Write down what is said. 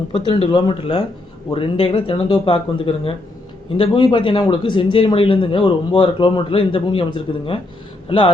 32 கிலோமீட்டரில் ஒரு 2 ஏக்கர் தென்னந்தோப்பு பார்க்க வந்துக்கிறேங்க. இந்த பூமி பார்த்தீங்கன்னா உங்களுக்கு செஞ்சேரி மலையிலேருந்துங்க ஒரு 9 கிலோமீட்டரில் இந்த பூமி அமைச்சிருக்குதுங்க. நல்லா.